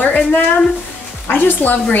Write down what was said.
In them. I just love green.